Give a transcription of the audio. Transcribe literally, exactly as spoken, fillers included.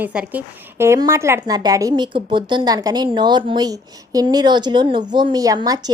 అనేసరికి ఏం మాట్లాడుతున్నారు డాడీ, మీకు బుద్ధుందనకని నోర్ముయ్, ఇన్ని రోజులు నువ్వు మీ అమ్మ.